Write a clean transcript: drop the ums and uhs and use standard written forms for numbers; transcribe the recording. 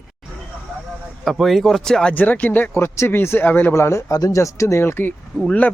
അപ്പോൾ ഇനി കുറച്ച് അജ്രക്കിന്റെ കുറച്ച് പീസ് അവൈലബിൾ ആണ്. അതും ജസ്റ്റ് നിങ്ങൾക്ക് ഉള്ള